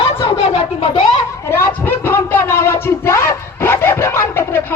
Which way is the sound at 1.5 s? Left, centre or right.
Left.